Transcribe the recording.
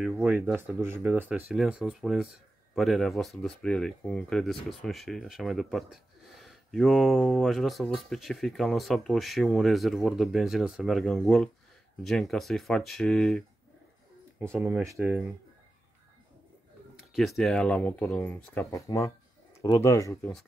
Voi de astea, durjube de astea Silent, să-mi spuneți părerea voastră despre ele, cum credeți că sunt și așa mai departe. Eu aș vrea să vă specific că am lăsat-o și un rezervor de benzină să meargă în gol, gen ca să-i faci, cum se numește, chestia aia la motor, îmi scap acum, rodajul, că îmi